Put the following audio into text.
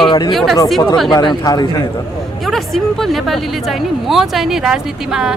एउटा सिम्पल नेपालीले चाहिँ नि म चाहिँ नि राजनीतिमा।